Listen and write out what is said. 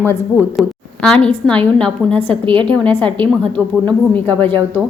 मजबूत आणि स्नायूंना पुन्हा सक्रिय ठेवण्यासाठी महत्त्वपूर्ण भूमिका बजावतो.